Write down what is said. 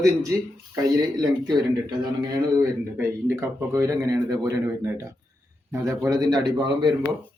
Inch കയ്യിൽ length വരുന്നുണ്ട് കേട്ടോ. അതാണ് അങ്ങനെയാണ് ഇത് വരുന്നത്. കൈയിന്റെ കപ്പൊക്കെ വരും അങ്ങനെയാണ്, ഇതേപോലെയാണ് വരുന്നത് കേട്ടോ. അതേപോലെ ഇതിന്റെ അടിഭാഗം വരുമ്പോൾ